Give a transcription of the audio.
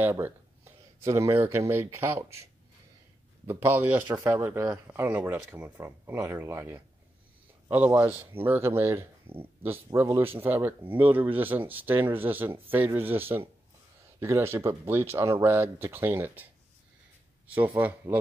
Fabric. It's an American-made couch. The polyester fabric there, I don't know where that's coming from. I'm not here to lie to you. Otherwise, American-made, this Revillusion fabric, mildew resistant, stain resistant, fade resistant. You could actually put bleach on a rag to clean it. Sofa, love.